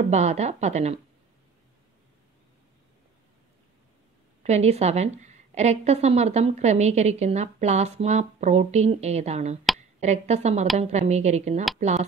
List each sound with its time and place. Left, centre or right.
0.1 s a woman's voice: right
4.4 s a woman's voice: right